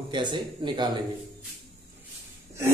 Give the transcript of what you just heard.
कैसे निकालेंगे।